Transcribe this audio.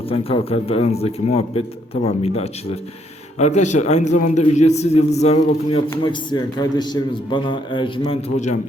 Kalkar ve aranızdaki muhabbet tamamıyla açılır. Arkadaşlar, aynı zamanda ücretsiz yıldızname bakımı yaptırmak isteyen kardeşlerimiz bana Ercüment Hocam.